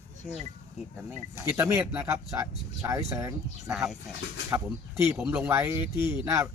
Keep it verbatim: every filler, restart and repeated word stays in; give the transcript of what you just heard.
ชื่อกิตเมธ กิตเมธนะครับสายสายแสงนะครับ สายแสง ครับผมที่ผมลงไว้ที่หน้า